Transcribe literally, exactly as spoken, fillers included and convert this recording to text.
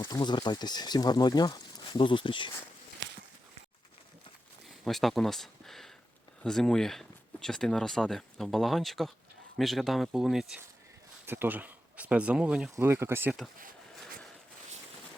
Тому звертайтесь. Всім гарного дня, до зустрічі. Ось так у нас зимує частина розсади в балаганчиках між рядами полуниці. Це теж спецзамовлення, велика касета.